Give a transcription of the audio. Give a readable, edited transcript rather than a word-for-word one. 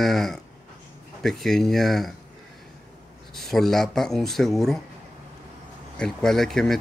Pequeña solapa, un seguro, el cual hay que meter.